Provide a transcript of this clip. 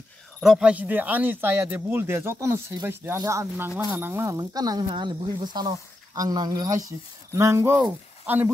Rophai sidi ani chaya de bul de jotono swibai sidi ani nanglaha nanglaha lwngka nangha ani bwhwi bwsano ang nango hai si nango ani.